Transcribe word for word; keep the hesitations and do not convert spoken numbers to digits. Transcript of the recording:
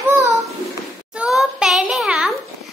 वो। तो पहले हम।